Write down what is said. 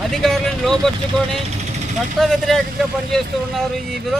అధికారులను లోపరుచుకొని చట్ట వ్యతిరేకంగా పనిచేస్తూ ఉన్నారు. ఈ విధానం.